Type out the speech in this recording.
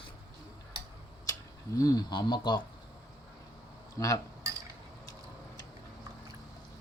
หอมมะกอก นะครับ